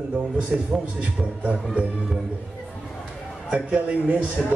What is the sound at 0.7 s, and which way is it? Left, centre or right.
Speech, right.